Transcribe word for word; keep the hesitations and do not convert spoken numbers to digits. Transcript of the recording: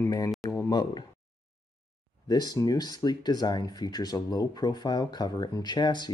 Manual mode. This new sleek design features a low-profile cover and chassis.